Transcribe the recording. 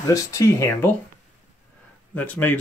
This T-handle that's made